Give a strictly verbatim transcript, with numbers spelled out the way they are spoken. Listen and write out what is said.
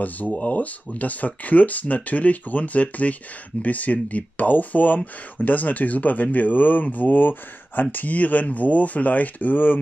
So aus und das verkürzt natürlich grundsätzlich ein bisschen die Bauform und das ist natürlich super, wenn wir irgendwo hantieren, wo vielleicht